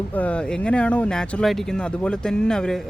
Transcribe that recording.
എങ്ങനെയാണോ നാച്ചുറലായിട്ടിരിക്കുന്നത് അതുപോലെ തന്നെ അവർ.